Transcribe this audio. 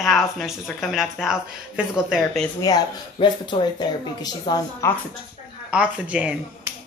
House, nurses are coming out to the house, physical therapists. We have respiratory therapy because she's on oxygen.